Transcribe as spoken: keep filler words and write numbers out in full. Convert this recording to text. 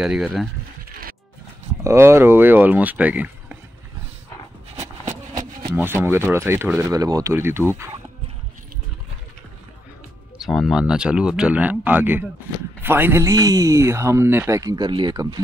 तैयारी कर रहे हैं और हो गई ऑलमोस्ट पैकिंग। मौसम हो गया थोड़ा सही, थोड़ी देर पहले बहुत हो रही थी धूप। सामान बांधना चालू, अब चल रहे हैं आगे। फाइनली हमने पैकिंग कर ली है कंप्लीट।